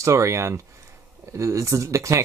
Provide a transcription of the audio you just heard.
Story, and the connection.